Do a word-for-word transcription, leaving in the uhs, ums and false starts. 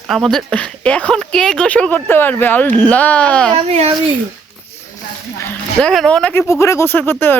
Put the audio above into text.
আমাদের এখন কে গোসল করতে পারবে? আল্লাহ, আমি আমি দেখেন ও নাকি পুকুরে গোসল করতে পারবে।